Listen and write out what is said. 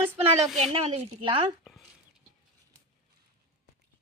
3 spoon அளவுக்கு எண்ணெய் வந்து விட்டுக்கலாம்.